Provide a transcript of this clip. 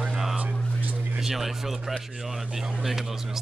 If you feel the pressure, you don't want to be making those mistakes.